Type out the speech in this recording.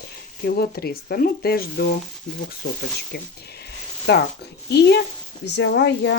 Кіло 300, ну теж до 200. Так, і взяла я.